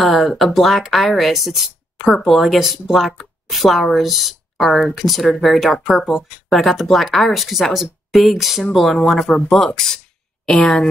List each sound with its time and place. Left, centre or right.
0.0 s speech: centre